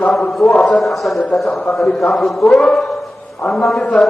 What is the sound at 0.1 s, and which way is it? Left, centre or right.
A man's voice, centre.